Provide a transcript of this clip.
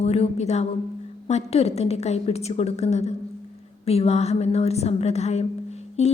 ഓരോ പിതാവും മറ്റൊരുത്തന്റെ കൈ പിടിച്ചു കൊടുക്കുന്നത്. വിവാഹമെന്ന ഒരു സമ്പ്രദായം.